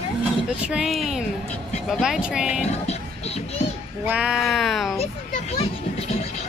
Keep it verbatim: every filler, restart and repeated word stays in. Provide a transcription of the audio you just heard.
The train. Bye-bye, train. Wow. This is the button.